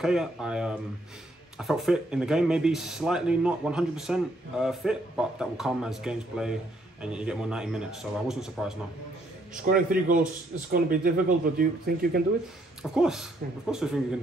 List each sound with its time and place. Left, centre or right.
0.0 s speech: centre
9.7 s speech: right
12.9 s speech: centre